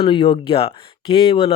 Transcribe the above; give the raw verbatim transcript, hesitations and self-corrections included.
ಯೋಗ್ಯ. ಕೇವಲ.